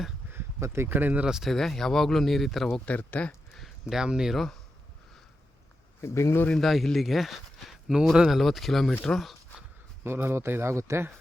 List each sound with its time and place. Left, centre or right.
0.6 s speech: right
0.9 s speech: right
1.5 s speech: centre
2.8 s speech: left
3.5 s a sound: centre
3.9 s speech: centre
6.0 s speech: left
6.6 s speech: centre
10.0 s speech: right